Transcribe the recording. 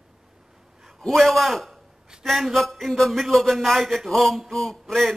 Whoever stands up in the middle of the night at home to pray.